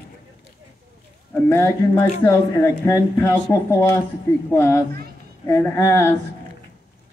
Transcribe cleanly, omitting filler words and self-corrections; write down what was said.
Imagine myself in a Ken Pauker philosophy class and ask,